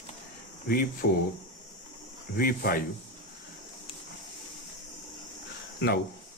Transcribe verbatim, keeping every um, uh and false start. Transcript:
V four, V five. Now.